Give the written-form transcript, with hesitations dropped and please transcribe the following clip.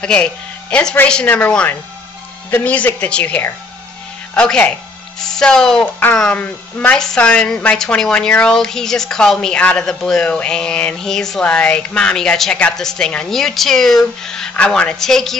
Okay, inspiration number one, the music that you hear. Okay, so my son, my 21-year-old, he just called me out of the blue, and he's like, Mom, you got to check out this thing on YouTube. I want to take you.